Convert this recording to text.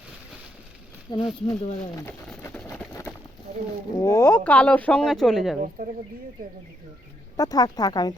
ও কালোর সঙ্গে চলে যাবে। তা থাক থাক, আমি।